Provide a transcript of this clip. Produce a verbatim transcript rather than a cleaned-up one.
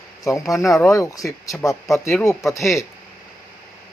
สองพันห้าร้อยหกสิบ ฉบับปฏิรูปประเทศ